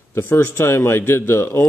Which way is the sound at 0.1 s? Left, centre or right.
Left.